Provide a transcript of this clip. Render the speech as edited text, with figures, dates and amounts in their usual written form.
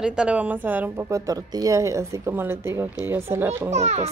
Ahorita le vamos a dar un poco de tortilla, así como les digo que yo se la pongo.